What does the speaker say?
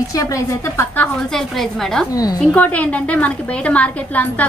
ఇచ్చే ప్రైస్ అయితే పక్కా wholesale price madam. ఇంకోటి ఏంటంటే మనకి బయట మార్కెట్ లో అంతా.